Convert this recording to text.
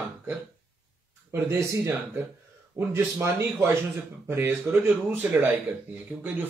जानकर, परदेसी जानकर उन जिस्मानी ख्वाहिशों से परहेज करो जो रूह से लड़ाई करती हैं, क्योंकि जो।